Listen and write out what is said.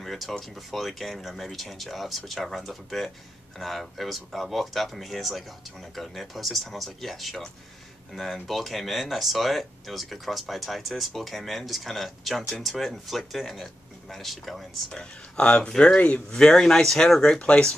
We were talking before the game, you know, maybe change it up, switch our runs up a bit. And I walked up and Mihia's like, oh, do you want to go near post this time? I was like, yeah, sure. And then ball came in, I saw it. It was a good cross by Titus. Ball came in, just kind of jumped into it and flicked it, and it managed to go in. So very, very nice header, great placement.